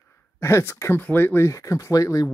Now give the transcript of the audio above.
It's completely, completely